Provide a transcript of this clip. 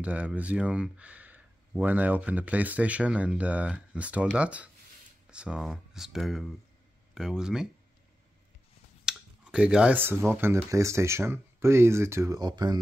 Resume when I open the PlayStation and install that. So just bear with me. Okay guys, I've opened the PlayStation. Pretty easy to open.